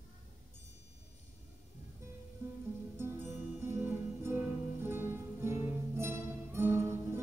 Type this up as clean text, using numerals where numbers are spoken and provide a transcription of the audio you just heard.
(no speech)